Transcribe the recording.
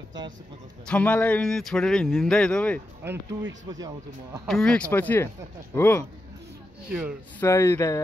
450। छम्मालाई पनि छोडेर हिँडिदिँदा है तपाईँ। अनि 2 विक्स पछि आउँछु म। 2 विक्स पछि हो? स्योर। सही दाइ।